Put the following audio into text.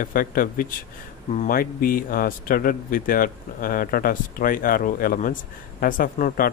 Effect, which might be studded with Tata's Triaero elements. As of now,